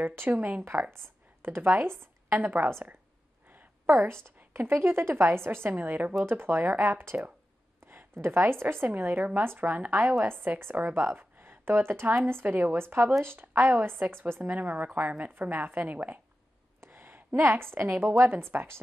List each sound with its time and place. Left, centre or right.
0.1 s a woman's voice: right
4.6 s a woman's voice: right